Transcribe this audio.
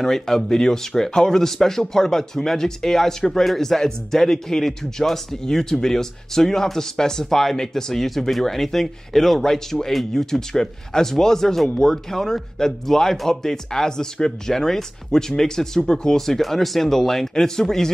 Generate a video script. However, the special part about 2Magic's AI scriptwriter is that it's dedicated to just YouTube videos, so you don't have to specify, make this a YouTube video or anything. It'll write you a YouTube script, as well as there's a word counter that live updates as the script generates, which makes it super cool so you can understand the length, and it's super easy.